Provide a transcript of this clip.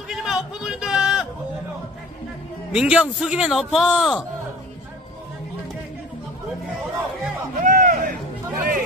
숙이지 마, 엎어 노린다. 민경 숙이면 엎어.